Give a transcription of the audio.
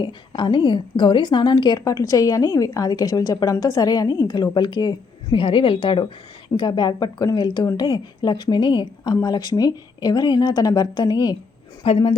అని గౌరీ స్నానానికి ఏర్పాట్లు చెయ్యి అని ఆదికేశవులు చెప్పడంతో సరే అని ఇంకా లోపలికి విహారీ వెళ్తాడు. ఇంకా బ్యాగ్ పట్టుకొని వెళ్తూ ఉంటే లక్ష్మిని, అమ్మ లక్ష్మి, ఎవరైనా తన భర్తని 10 మంది.